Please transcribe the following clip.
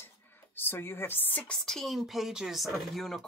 So you have 16 pages of unicorn.